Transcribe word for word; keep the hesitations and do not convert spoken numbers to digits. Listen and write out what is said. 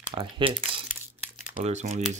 a hit, whether it's one of these.